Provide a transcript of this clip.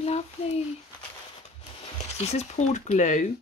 Lovely. So this is poured glue.